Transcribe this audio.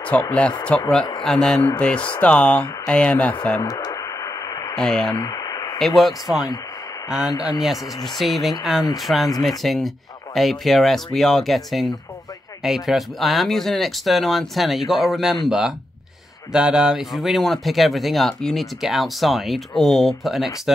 Top left, top right, and then the star AM, FM, AM. It works fine. And yes, it's receiving and transmitting APRS. We are getting APRS. I am using an external antenna. You've got to remember that if you really want to pick everything up, you need to get outside or put an external.